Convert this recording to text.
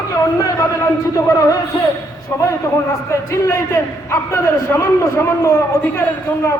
অন্যায়ভাবে লাঞ্ছিত করা হয়েছে, সবাই তখন রাস্তায় চিল্লাইতেন, আপনাদের সামান্য সামান্য অধিকারের জন্য।